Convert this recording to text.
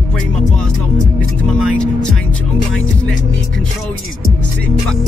Brain my bars, no, listen to my mind. Time to unwind, just let me control you. Sit back.